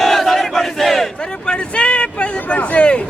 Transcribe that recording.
ಸರಿಪಡಿಸಿ, ಸರಿಪಡಿಸಿ.